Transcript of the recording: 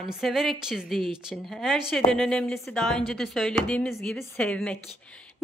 Severek çizdiği için. Her şeyden önemlisi daha önce de söylediğimiz gibi sevmek.